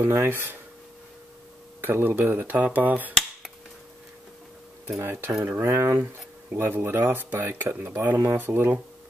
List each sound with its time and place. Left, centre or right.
0.0 s speech: right
1.8 s speech: right
4.9 s speech: right